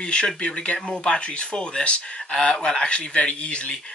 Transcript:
We should be able to get more batteries for this, well, actually very easily.